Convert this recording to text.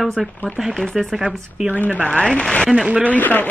I was like, what the heck is this? Like, I was feeling the bag and it literally felt